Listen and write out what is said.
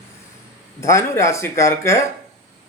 ധനുരാശിക്കാർക്ക്.